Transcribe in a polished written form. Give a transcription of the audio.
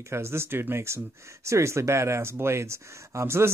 Because this dude makes some seriously badass blades. So this